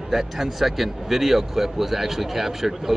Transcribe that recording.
That 10-second video clip was actually captured